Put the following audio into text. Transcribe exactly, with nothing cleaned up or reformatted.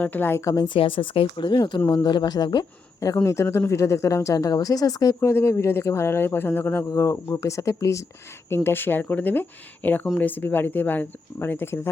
একটা like, comment, share, subscribe করে দেবে। নতুন বন্ধু হলে পাশে থাকবে। এরকম নিত্য নতুন ভিডিও দেখতে হলে আমার চ্যানেলটাকে অবশ্যই সাবস্ক্রাইব করে দেবে। ভিডিও দেখে ভালো লাগে, পছন্দ কোনো গ্রুপের সাথে প্লিজ লিঙ্কটা শেয়ার করে দেবে। এরকম রেসিপি বাড়িতে বাড়িতে খেতে।